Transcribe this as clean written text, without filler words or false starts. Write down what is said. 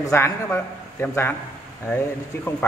Dán các bác, tem dán. Đấy, chứ không phải.